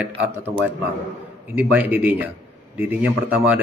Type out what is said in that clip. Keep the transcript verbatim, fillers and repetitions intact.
Art atau white lung. Ini banyak D D-nya. D D-nya pertama ada.